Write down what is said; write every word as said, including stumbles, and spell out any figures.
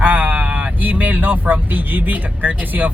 uh, email, no, from T G B, courtesy of